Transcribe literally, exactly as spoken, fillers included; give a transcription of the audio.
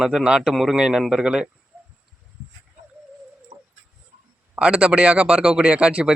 நாட்டு முருங்கை நண்பர்களே. அடுத்தபடியாக பார்க்கக்கூடிய காட்சி.